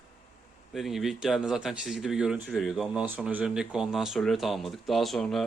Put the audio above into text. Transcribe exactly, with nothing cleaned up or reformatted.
Dediğim gibi ilk geldiğinde zaten çizgili bir görüntü veriyordu. Ondan sonra üzerindeki kondansörleri tamamladık. Daha sonra